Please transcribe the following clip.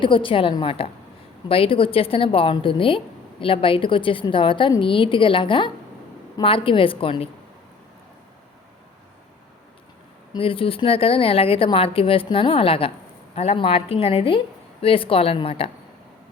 బయటకు వచ్చేయాలన్నమాట. బయటకు వచ్చేస్తేనే బాగుంటుంది. ఇలా బయటకు వచ్చేసిన తర్వాత నీట్గా ఇలాగా మార్కింగ్ వేసుకోండి. మీరు చూస్తున్నారు కదా, నేను ఎలాగైతే మార్కింగ్ వేస్తున్నానో అలా మార్కింగ్ అనేది వేసుకోవాలన్నమాట.